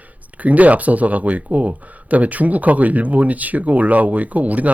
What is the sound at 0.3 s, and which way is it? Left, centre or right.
A man's voice, right.